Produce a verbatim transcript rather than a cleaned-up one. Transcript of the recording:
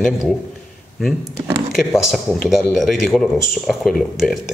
N V, mh, che passa appunto dal reticolo rosso a quello verde.